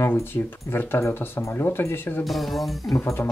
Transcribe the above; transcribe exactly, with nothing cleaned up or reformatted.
Новый тип вертолета-самолета здесь изображен. Мы потом